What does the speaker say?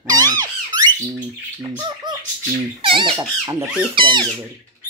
ம் ம் ம் அந்த பேசுகிறாங்க பாரு.